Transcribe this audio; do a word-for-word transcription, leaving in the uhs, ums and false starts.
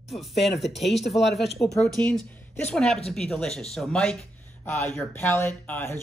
fan of the taste of a lot of vegetable proteins. This one happens to be delicious. So Mike, uh, your palate uh, has